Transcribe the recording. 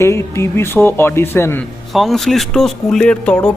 এই TV show audition. সংশ্লিষ্ট স্কুলের তরফ।